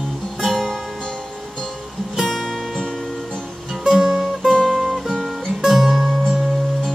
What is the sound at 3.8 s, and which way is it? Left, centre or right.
Music, centre.